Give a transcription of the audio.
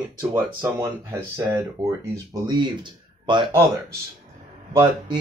To what someone has said or is believed by others. But